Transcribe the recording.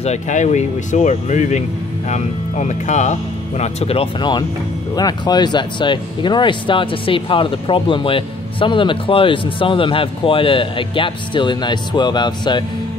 Okay, we saw it moving on the car when I took it off and on, but when I close that, so you can already start to see part of the problem where some of them are closed and some of them have quite a gap still in those swirl valves. So